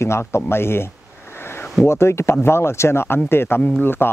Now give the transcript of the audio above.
Kingak top mai hi. Guahtui kipat vanglak chiang a ante tam lou ta.